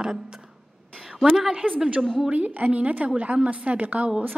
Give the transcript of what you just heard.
ونعى الحزب الجمهوري أمينته العامة السابقة.